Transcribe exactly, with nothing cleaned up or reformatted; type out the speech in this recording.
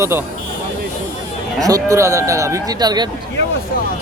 কত? সত্তর হাজার টাকা। বিক্রি টার্গেট?